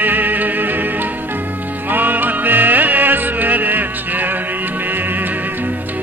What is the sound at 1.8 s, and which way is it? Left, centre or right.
Music, right.